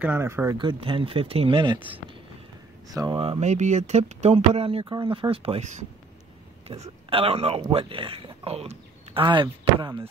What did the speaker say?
On it for a good 10-15 minutes. So maybe a tip, don't put it on your car in the first place. Because I don't know what I've put on this.